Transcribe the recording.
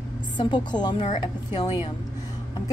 Simple columnar epithelium. I'm